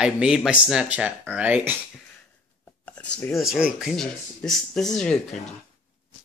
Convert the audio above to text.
I made my Snapchat, alright? This video is really cringy. This is really cringy.